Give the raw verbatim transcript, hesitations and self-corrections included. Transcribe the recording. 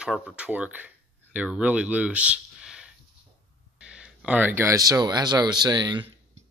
Harper Torque. They were really loose. Alright guys, so as I was saying,